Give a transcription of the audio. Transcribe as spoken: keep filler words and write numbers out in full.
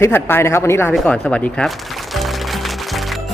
ลิปถัดไปนะครับ วันนี้ลาไปก่อนสวัสดีครับ